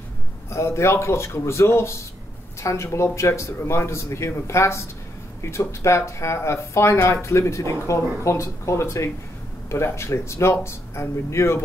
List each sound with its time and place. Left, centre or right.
0.5 s speech: left